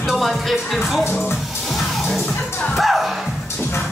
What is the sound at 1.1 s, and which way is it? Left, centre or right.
Speech, left.